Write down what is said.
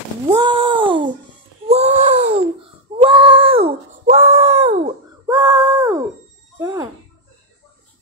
Whoa! Whoa! Whoa! Whoa! Whoa! Yeah.